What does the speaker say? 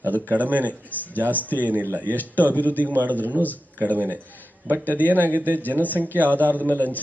ಅದು ಕಡಿಮೆನೆ, ಜಾಸ್ತಿ ಏನಿಲ್ಲ. ಎಷ್ಟು ಅಭಿವೃದ್ಧಿಗೆ ಮಾಡಿದ್ರೂ ಕಡಿಮೆನೆ. ಬಟ್ ಅದೇನಾಗುತ್ತೆ, ಜನಸಂಖ್ಯೆ ಆಧಾರದ ಮೇಲೆ.